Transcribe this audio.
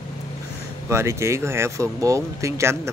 Và địa chỉ của hẻm phường 4 Tiến Chánh.